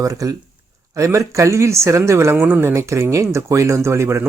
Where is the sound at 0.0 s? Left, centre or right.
Right.